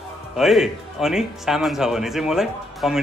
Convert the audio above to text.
है। अनि सामान छ भने चाहिँ मलाई कमेन्ट।